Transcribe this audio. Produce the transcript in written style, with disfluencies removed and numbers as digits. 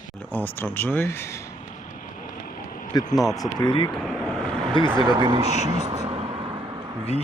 Astra J. 15 рік. Дизель 1,6.